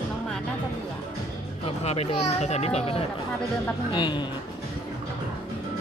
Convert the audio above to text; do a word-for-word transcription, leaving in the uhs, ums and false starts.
น้องหมาน่าจะเบื่อ เอาพาไปเดินแถวๆนี้ก่อนก็ได้ เออเดี๋ยวพาไปเดินแป๊บนึงนะ อืม